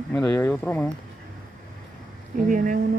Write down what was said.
Mira, ahí hay otro más. Y viene uno.